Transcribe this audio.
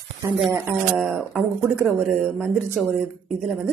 அந்த அவங்க கொடுக்குற ஒரு மந்திரிச்ச ஒரு இதில் வந்து.